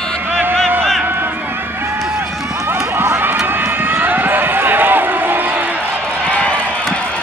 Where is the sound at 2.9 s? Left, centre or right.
Right.